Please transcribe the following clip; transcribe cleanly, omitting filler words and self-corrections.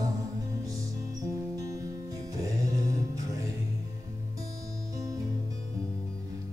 You better pray.